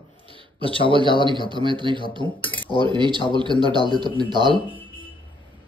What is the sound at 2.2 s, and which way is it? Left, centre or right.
Speech, centre.